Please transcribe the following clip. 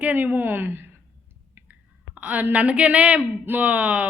ನೀವು ನನಗೇನೆ.